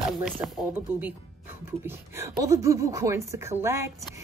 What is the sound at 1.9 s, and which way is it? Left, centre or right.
A woman's voice, centre.